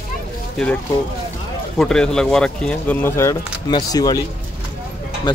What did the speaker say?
ये देखो foot race लगवा रखी है दोनों साइड, मैसी वाली।